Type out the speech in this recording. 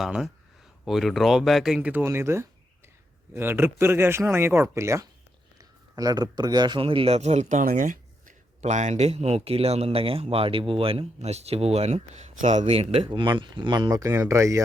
ആണ് ഒരു ഡ്രോബാക്ക് എനിക്ക് തോന്നിയത്. ഡ്രിപ്പ് ഇറിഗേഷൻ ആണെങ്കിൽ കുഴപ്പമില്ല. അല്ല, ഡ്രിപ്പ് ഇറിഗേഷൻ ഒന്നും ഇല്ലാത്ത സ്ഥലത്താണെങ്കിൽ പ്ലാന്റ് നോക്കിയില്ല എന്നുണ്ടെങ്കിൽ വാടി പോകാനും നശിച്ചു പോകാനും സാധ്യതയുണ്ട്. മണ്ണൊക്കെ ഇങ്ങനെ ഡ്രൈ.